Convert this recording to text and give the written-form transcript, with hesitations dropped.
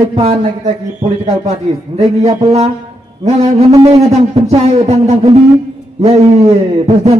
Pan na kita ki political parties. Hynrei ngi ïa bylla, nga mynne nga dang pynshai, dang kylli ïa i President.